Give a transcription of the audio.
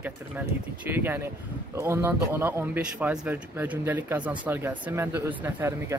Gətirməli idi ki, yəni ondan da ona 15% və gündəlik qazanclar gəlsin. Mən də öz nəfərimi gətirdim.